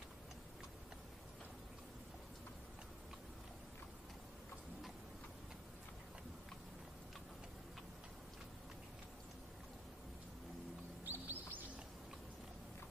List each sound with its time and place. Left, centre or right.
11.1 s bird: right